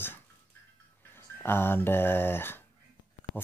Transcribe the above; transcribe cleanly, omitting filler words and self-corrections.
And